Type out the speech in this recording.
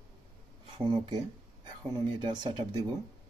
Phone ওকে। এখন আমি এটা সেট আপ দেব।